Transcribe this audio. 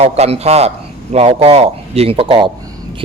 เรากันพลาดเราก็ยิงประกอบ